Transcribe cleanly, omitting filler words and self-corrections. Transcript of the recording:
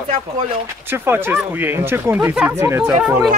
Acolo. Ce faceți cu ei? În ce condiții țineți acolo?